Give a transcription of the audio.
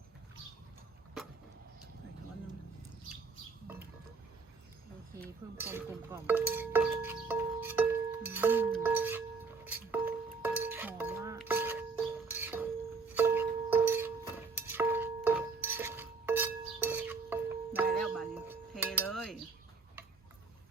ใส่ช้อนหนึ่ง โอเค เพิ่มความกลมกล่อม หอมมาก ได้แล้วบาดนี้เทเลย